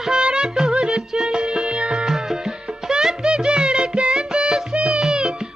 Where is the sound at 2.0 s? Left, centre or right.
Centre.